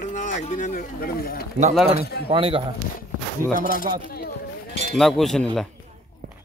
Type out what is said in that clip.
ना, पानी का है। ना कुछ नहीं ला।